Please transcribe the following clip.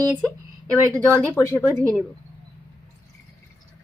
নিয়েছি। এবার একটু জল দিয়ে পরিষ্কার করে ধুয়ে নেব।